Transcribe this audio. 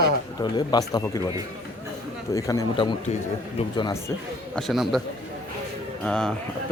এটা হলে বাস্তা ফকির বাড়ি। তো এখানে মোটামুটি যে লোকজন আছে, আসেন আমরা।